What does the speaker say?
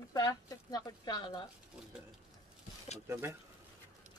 Plastic na kutsara. Magtabi.